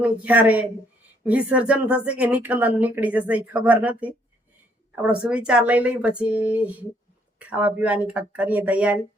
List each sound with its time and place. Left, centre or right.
0.0 s speech: centre
5.3 s speech: centre